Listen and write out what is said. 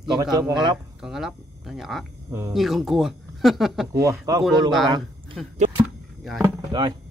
Con cá chốt, con cá lóc. Con cá lóc nó nhỏ. Ừ. Như con cua. Con cua, có con cua luôn các bạn. Rồi. Rồi.